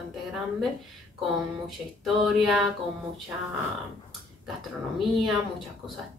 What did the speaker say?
Grande, con mucha historia, con mucha gastronomía, muchas cosas.